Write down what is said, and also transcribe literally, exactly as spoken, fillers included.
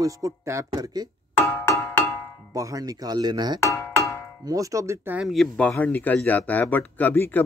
इसको टैप करके बाहर निकाल लेना है। Most of the time ये बाहर निकल जाता है, बट कभी कभी।